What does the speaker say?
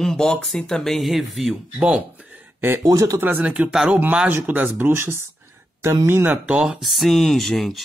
Unboxing também review. Bom, hoje eu tô trazendo aqui o Tarô Mágico das Bruxas, Tamina Thor. Sim, gente.